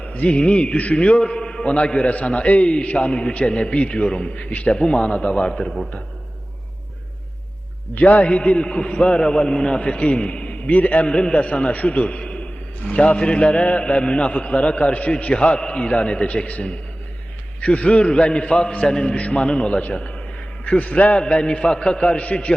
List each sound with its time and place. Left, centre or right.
0.0 s a man's voice: left
7.9 s a man's voice: left
8.4 s a man's voice: left
10.7 s a man's voice: left
20.7 s a man's voice: left
21.6 s a man's voice: centre